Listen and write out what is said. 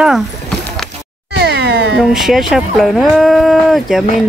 Nông xe sắp lời nữa cho mình.